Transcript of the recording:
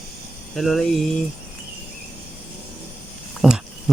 Hello lai.